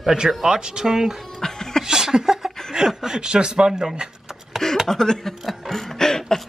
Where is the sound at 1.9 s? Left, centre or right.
Right.